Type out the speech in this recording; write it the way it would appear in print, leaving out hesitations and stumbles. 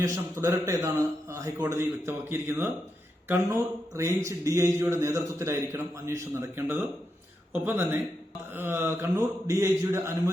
അന്വേഷണം തുടരട്ടെ എന്നാണ് ഹൈക്കോടതി വ്യക്തമാക്കിയിരിക്കുന്നത്. കണ്ണൂർ റേഞ്ച് DIGയുടെ നേതൃത്വത്തിലായിരിക്കണം അന്വേഷണം നടക്കേണ്ടത്. ഒപ്പം തന്നെ കണ്ണൂർ DIGയുടെ അനുമതി.